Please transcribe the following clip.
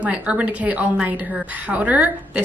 My Urban Decay All Nighter powder.